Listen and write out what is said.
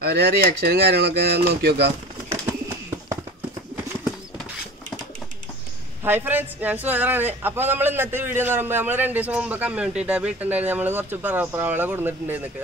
അവരെ റിയാക്ഷനും കാര്യങ്ങളൊക്കെ നോക്കി നോക്കാം. ഹായ് ഫ്രണ്ട്സ്, ഞാൻ സുഹൈറാണ്. അപ്പോൾ നമ്മൾ ഇന്നത്തെ വീഡിയോ എന്ന് പറയുമ്പോൾ നമ്മൾ 2 ദിവസം മുമ്പ് കമ്മ്യൂണിറ്റി ടാബ് ഇട്ടിട്ടുണ്ടായിരുന്നു. നമ്മൾ കുറച്ച് പ്രാവളെ കൊടുത്തിട്ടുണ്ടായിരുന്നു.